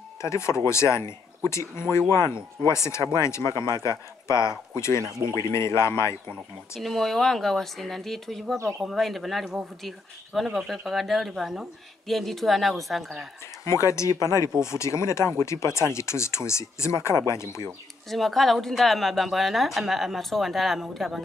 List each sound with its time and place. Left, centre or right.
0.2 s speech: left
6.8 s speech: centre
13.7 s speech: left
18.0 s speech: centre